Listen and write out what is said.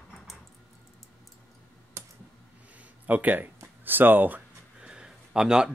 Okay, so I'm not